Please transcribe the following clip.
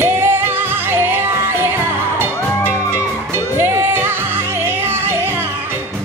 Yeah.